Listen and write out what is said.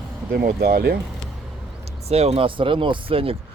Йдемо далі. Це у нас Renault Scenic.